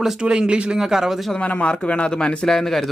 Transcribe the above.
Plus ടുവിലെ ഇംഗ്ലീഷിൽ നിങ്ങൾക്ക് 60% mark വേണം. അത് മനസ്സിലായെന്ന് കരുതുന്നു.